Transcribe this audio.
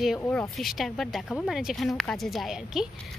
যে ওর অফিসটা একবার দেখাবো, মানে যেখানে ও কাজে যায় আর কি।